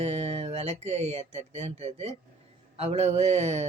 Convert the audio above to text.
விளக்கு ஏற்றுறதுன்றது அவ்வளவு.